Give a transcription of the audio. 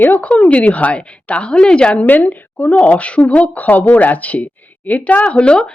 এরকম যদি হয় তাহলে জানবেন কোনো অশুভ খবর আছে। এটা হলো।